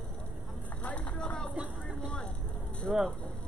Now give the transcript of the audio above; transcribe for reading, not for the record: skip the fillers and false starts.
How you feel about 1-3-1? 2-0.